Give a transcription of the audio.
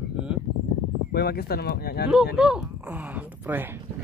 Boy Makista na Duh. Ah, ito, pre.